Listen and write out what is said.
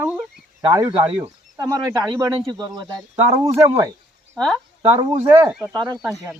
ટાળ્યું ટાળ્યું. તમારે ભાઈ ટાળી બને શું કરવું અત્યારે? તરવું છે મોય. હા. તરવું છે. તો તરત ત્યાં ઘેર.